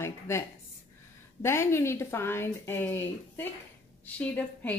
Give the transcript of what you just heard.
Like this. Then you need to find a thick sheet of paper.